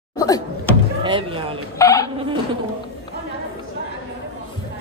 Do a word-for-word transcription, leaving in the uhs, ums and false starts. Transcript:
Heavy on it.